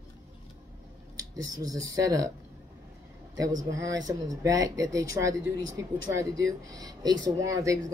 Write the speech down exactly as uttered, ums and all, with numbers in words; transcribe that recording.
This was a setup that was behind someone's back that they tried to do. These people tried to do. Ace of Wands, they was